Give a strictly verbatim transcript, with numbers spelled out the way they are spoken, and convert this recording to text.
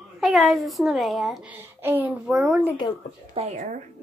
Hey guys, it's Nevaeh, and we're going to go up there.